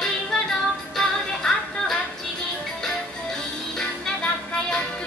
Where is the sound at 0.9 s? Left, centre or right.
Centre.